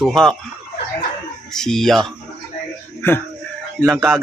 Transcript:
Tuha. Siya. Ilang ka.